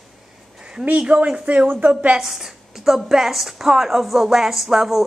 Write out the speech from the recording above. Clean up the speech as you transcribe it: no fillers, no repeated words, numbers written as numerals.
Me going through the best part of the last level.